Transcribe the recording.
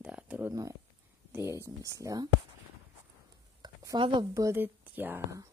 Да, трудно е да я измисля. Каква да бъде тя?